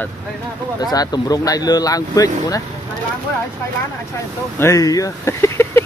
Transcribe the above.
ដោយសារទម្រង់ដៃលើឡើងពេកបងណា ឆ្នៃឡានមួយហើយ ឆ្នៃឡានអាចឆ្នៃម៉ូតូ អី។